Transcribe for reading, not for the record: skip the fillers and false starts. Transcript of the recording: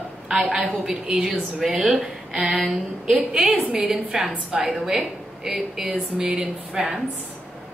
I hope it ages well, and it is made in France, by the way. It is made in France.